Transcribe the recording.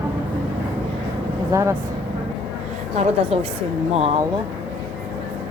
Зараз народа зовсім мало.